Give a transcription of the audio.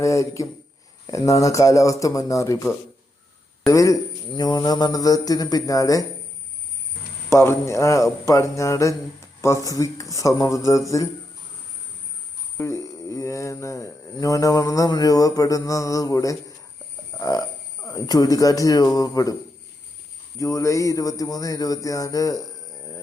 മഴയായിരിക്കും എന്നാണ് കാലാവസ്ഥ മുന്നറിയിപ്പ്. നിലവിൽ ന്യൂനമർദ്ദത്തിന് പിന്നാലെ പടിഞ്ഞാറൻ പസഫിക് സമുദ്രത്തിൽ ന്യൂനമർദ്ദം രൂപപ്പെടുന്നതോടെ ചുഴലിക്കാറ്റ് രൂപപ്പെടും. ജൂലൈ 23, 24.